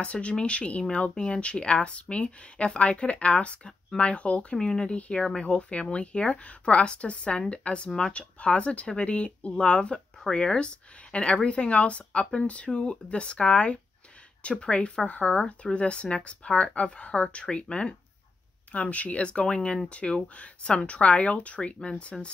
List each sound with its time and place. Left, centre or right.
0.0 s speech: left